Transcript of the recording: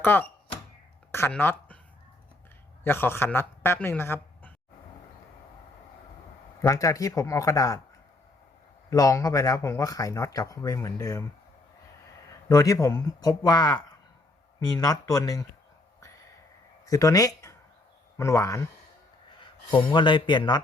ก็ ขันน็อต เดี๋ยวขอขันน็อตแป๊บหนึ่งนะครับ หลังจากที่ผมเอากระดาษ รองเข้าไปแล้ว ผมก็ไขน็อตกลับเข้าไปเหมือนเดิม โดยที่ผมพบว่า มีน็อตตัวหนึ่ง คือตัวนี้ มันหวาน ผมก็เลยเปลี่ยนน็อต